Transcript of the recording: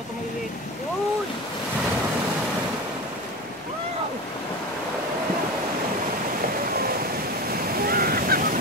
Ito maliliit. Uy!